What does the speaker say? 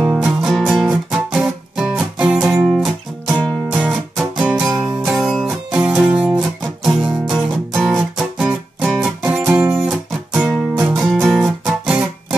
(no speech)